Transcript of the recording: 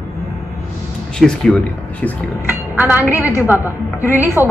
She's cute. She's cute. I'm angry with you, Papa. You really forgot.